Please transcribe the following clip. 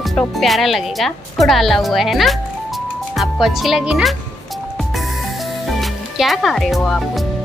Top प्यारा लगेगा, आपको डाला हुआ है ना, आपको अच्छी लगी ना? क्या खा रहे हो आप?